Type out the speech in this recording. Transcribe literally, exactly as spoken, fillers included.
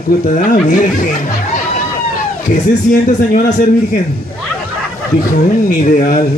La virgen. ¿Qué se siente, señora, ser virgen? Dijo, un ideal.